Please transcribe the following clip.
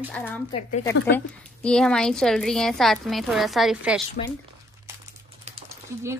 आराम करते करते ये हमारी चल रही है, साथ में थोड़ा सा रिफ्रेशमेंट। ये।